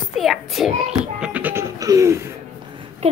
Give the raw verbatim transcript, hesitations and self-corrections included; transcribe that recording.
The activity.